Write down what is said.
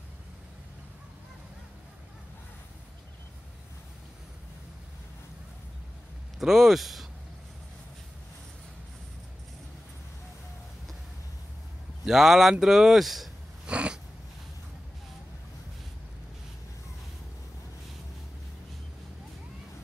Terus. Jalan terus.